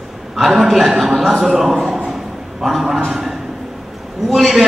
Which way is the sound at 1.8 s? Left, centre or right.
Right.